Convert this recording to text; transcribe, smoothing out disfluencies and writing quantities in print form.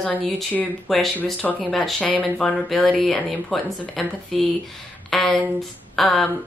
On YouTube where she was talking about shame and vulnerability and the importance of empathy, and